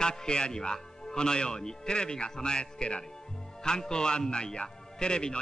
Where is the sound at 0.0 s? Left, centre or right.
Centre.